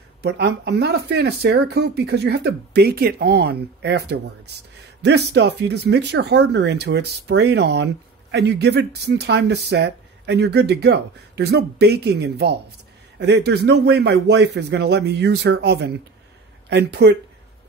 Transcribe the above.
But I'm not a fan of Cerakote because you have to bake it on afterwards. This stuff, you just mix your hardener into it, spray it on, and you give it some time to set, and you're good to go. There's no baking involved. There's no way my wife is going to let me use her oven and put